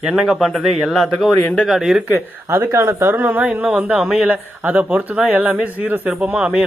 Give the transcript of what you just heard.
என்னங்க பண்றது, எல்லாத்துக்கும் ஒரு எண்டு கார்டு இருக்கு. அதுக்கான தருணம் தான் இன்னும் வந்து அமையல. அதை பொறுத்து தான் எல்லாமே சீரும் சிறப்பமா அமையும்.